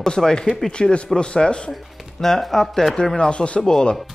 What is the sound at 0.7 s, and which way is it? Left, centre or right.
A man's voice, left.